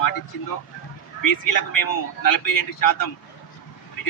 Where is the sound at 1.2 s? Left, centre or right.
Left.